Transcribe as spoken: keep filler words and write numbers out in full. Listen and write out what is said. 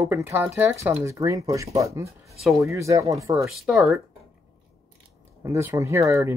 Open contacts on this green push button, so we'll use that one for our start. And this one here I already